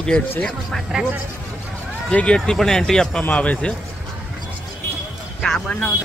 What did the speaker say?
Gate છે, જે ગેટથી પણ એન્ટ્રી આપવામાં આવે છે.